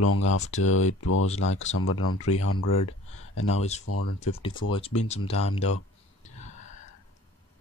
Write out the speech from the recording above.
Long after it was like somewhere around 300, and now it's 454. It's been some time though.